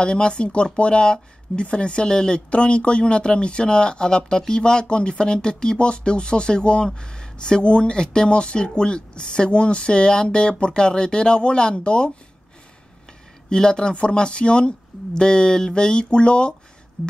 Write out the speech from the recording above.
Además incorpora diferencial electrónico y una transmisión adaptativa con diferentes tipos de uso según se ande por carretera o volando. Y la transformación del vehículo.